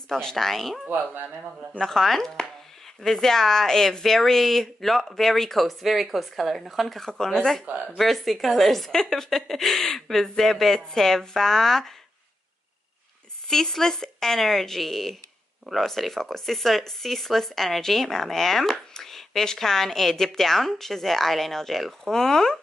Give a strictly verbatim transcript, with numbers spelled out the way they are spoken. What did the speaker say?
מספר שתיים. וואו, מהמם הגלוס. נכון? וזה ה-very, לא, very coast, very coast color, נכון? ככה קוראים לזה? Versicolors. Versicolors. וזה בצבע Ceaseless Energy. הוא לא עושה לי פוקוס. Ceaseless Energy, מהמם. ויש כאן uh, Dip Down, שזה איילינר ג'ל חום.